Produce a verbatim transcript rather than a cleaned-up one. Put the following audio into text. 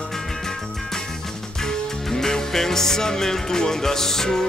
Meu pensamento anda solto.